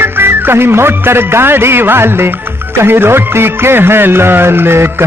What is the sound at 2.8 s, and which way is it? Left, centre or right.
Music, right.